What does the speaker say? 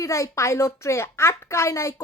পাইলটরে আটকায় নাই।